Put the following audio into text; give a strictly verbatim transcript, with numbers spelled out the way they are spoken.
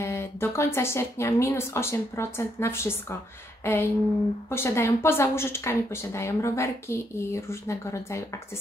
Do końca sierpnia minus osiem procent na wszystko. Posiadają poza łóżeczkami, posiadają rowerki i różnego rodzaju akcesoria.